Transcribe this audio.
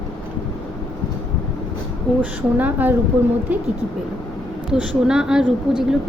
ও সোনা আর রূপোর মধ্যে কী কী পেল? তো সোনা আর রূপো যেগুলো।